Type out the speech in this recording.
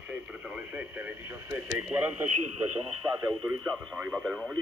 Sempre tra le 7 e le 17:45 sono state autorizzate, sono arrivate le nuove.